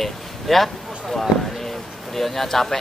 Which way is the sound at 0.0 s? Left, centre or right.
Centre.